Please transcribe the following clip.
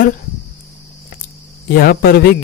यहाँ पर भी।